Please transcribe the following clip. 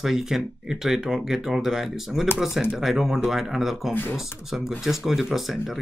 Where you can iterate or get all the values. I'm going to press enter. I don't want to add another combos, so I'm just going to press enter.